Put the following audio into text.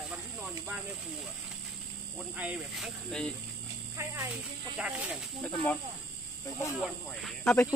วันที่นอนอยู่บ้านแม่ครูอ่ะ คนไอแบบทั้งคืน ใครไอ ก็จักกัน แม่สมอน เขากวนข่อยเนี่ย เอาไป